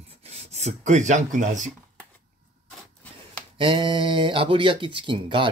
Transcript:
すっごいジャンクな味。炙り焼きチキンガー。